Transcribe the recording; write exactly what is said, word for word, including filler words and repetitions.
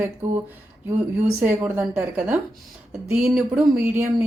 ఎక్కువ you use చేయకూడదు అంటారు కదా. దీన్ని ఇప్పుడు మీడియం.